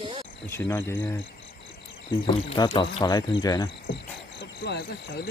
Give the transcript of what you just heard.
Tam sim no ces Tij Ntxhoo tab tom txhom lawm ib tug ntses na.